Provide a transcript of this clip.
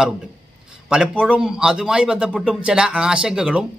പലപ്പോഴും അതുമായി ബന്ധപ്പെട്ടും ചില ആശങ്കകളും.